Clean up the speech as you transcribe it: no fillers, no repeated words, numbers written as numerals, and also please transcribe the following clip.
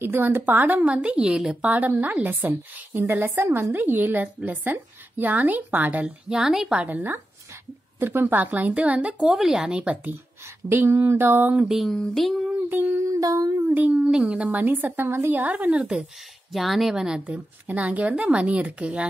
இது வந்து பாடம் வந்து 7. பாடம்னா லெசன். இந்த லெசன் வந்து 7 லெசன். யானை பாடல். யானை பாடல்னா திருப்பியும் பார்க்கலாம். இது வந்து கோவில் யானை பத்தி. Ding dong ding ding ding dong ding ding. இந்த மணி சத்தம் வந்து யார் பண்ணுறது? யானை பண்ணுறது. ஏன்னா அங்கே வந்து மணி இருக்கு.